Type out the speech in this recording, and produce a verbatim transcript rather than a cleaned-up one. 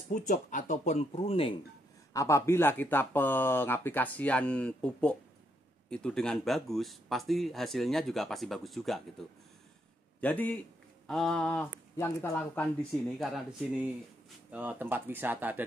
Pucuk ataupun pruning, apabila kita pengaplikasian pupuk itu dengan bagus, pasti hasilnya juga pasti bagus juga gitu. Jadi eh, yang kita lakukan di sini, karena di sini eh, tempat wisata dan